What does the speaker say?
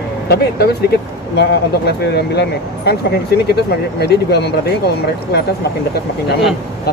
Tapi sedikit untuk Lesti dan Billar nih, kan semakin kesini kita semakin media juga memperhatikan kalau mereka kelihatan semakin dekat, semakin nyaman.